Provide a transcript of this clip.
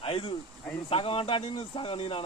5 సగం అంటే నేను సగం నేను.